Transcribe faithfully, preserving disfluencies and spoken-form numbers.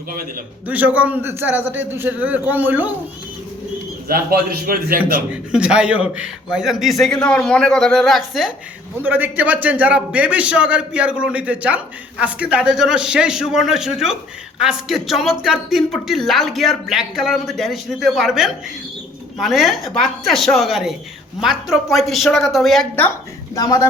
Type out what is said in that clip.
কমে দিলাম। দুইশো কম, চার হাজার টাকা দুইশো টাকা কম হইলো। যার পঁয়ত্রিশ করে দিছি একদম। যাই হোক, ভাইজান দিছে, কিন্তু আমার মনে কথাটা রাখছে। বন্ধুরা দেখতে পাচ্ছেন, যারা বেবি সহকারে পেয়ারগুলো নিতে চান আজকে তাদের জন্য সেই সুবর্ণ সুযোগ। আজকে চমৎকার তিন পট্টি লাল গিয়ার ব্ল্যাক কালারের মধ্যে ড্যানিশ নিতে পারবেন, মানে বাচ্চা সহকারে মাত্র পঁয়ত্রিশশো টাকা। তবে একদম দামাদামি।